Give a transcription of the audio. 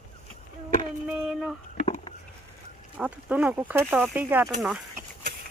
Ở tôi nó cũng khơi to bây giờ cho nó.